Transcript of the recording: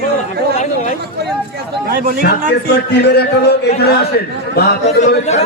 সাতকেশর টিমের একটা লোক এখানে আসেন বা আপনাদের লোক।